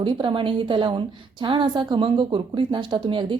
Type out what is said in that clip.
आवडीप्रमाणे इथं लावून छान असा खमंग कुरकुरीत नाश्ता तुम्ही अगदी.